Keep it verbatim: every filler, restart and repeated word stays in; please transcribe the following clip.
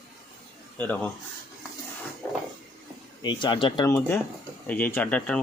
এরকম এই চার্জারটার মধ্যে, এই যে এই চার্জারটার।